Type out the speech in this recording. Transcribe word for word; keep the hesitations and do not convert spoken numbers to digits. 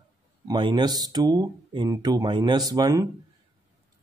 minus two into minus one.